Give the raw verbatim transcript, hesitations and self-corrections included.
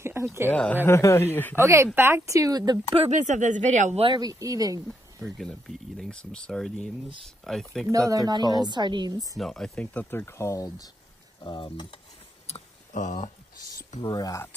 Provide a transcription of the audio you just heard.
Okay. Yeah. Okay, back to the purpose of this video. What are we eating? We're gonna be eating some sardines. I think that they're No, they're not called even sardines. No, I think that they're called um, uh, sprat.